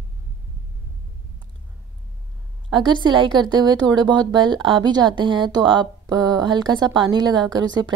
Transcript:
अगर सिलाई करते हुए थोड़े बहुत बल आ भी जाते हैं तो आप हल्का सा पानी लगाकर उसे।